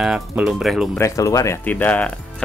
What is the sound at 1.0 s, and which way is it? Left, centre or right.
Speech, left.